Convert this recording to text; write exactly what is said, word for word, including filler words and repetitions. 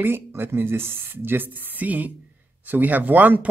Let me just, just see. So we have one.